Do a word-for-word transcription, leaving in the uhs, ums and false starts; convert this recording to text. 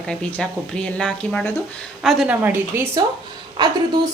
ಬೀಜ, ಕೊಬ್ಬರಿ ಎಲ್ಲ ಹಾಕಿ ಮಾಡೋದು, ಅದನ್ನು ಮಾಡಿದ್ವಿ. ಸೊ ಅದ್ರದ್ದು.